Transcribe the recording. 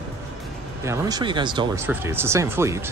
Yeah, let me show you guys Dollar Thrifty. It's the same fleet.